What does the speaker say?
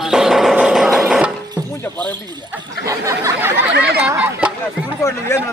மூஞ்ச பாரு எப்படி இருக்குது? சுடுகாட்டுல ஏந்து.